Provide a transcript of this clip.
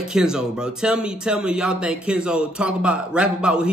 Kenzo, bro. Tell me y'all think Kenzo rap about what he